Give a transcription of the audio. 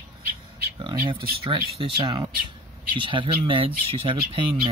But I have to stretch this out. She's had her meds, she's had her pain meds.